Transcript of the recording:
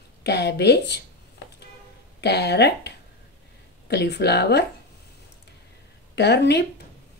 Cabbage, carrot, cauliflower, turnip.